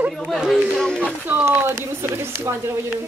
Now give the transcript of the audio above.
Prima o poi organizzerò un corso di russo perché tutti quanti lo vogliono.